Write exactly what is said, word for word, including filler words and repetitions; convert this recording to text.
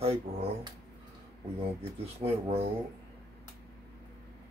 Paper off. We're gonna get this lint rolled.